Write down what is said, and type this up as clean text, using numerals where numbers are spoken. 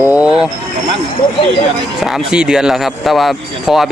ประมาณ4 เดือน 3-4 เดือนแล้วครับ แต่ว่าพอ